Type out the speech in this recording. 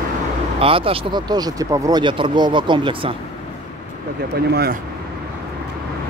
А это что-то тоже типа вроде торгового комплекса, как я понимаю.